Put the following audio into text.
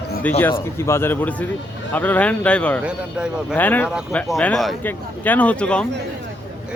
দেখি আজকে কি বাজারে পরিস্থিতি। আপনার ভ্যান ড্রাইভার? ভ্যানের কেন হচ্ছে কম?